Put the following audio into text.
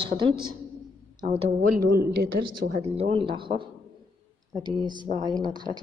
خدمت. هذا هو اللون اللي درت، وهذا اللون الآخر. هذه الصباغه يلا دخلت.